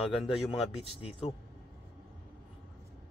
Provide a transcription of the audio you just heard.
Maganda yung mga beach dito.